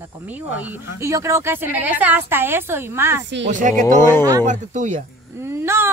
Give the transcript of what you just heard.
Conmigo y yo creo que se merece hasta eso y más. Sí. O sea que todo esto es parte tuya. No.